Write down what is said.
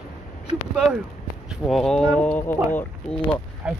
شوف معايا. تبارك الله.